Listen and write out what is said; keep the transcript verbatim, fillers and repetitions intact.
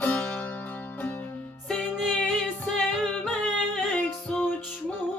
Seni sevmek suç mu?